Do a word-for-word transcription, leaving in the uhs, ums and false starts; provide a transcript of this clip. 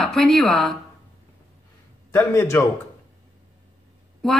Up when you are. Tell me a joke. Why?